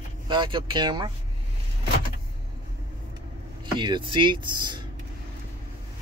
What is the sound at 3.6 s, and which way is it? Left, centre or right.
Speech, centre.